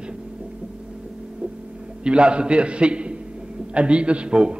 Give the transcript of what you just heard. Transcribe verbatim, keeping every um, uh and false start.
De vil altså der se, at livets bog.